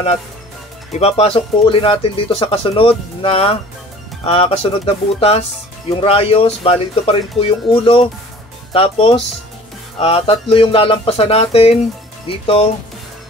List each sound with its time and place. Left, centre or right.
0.9 s speech: left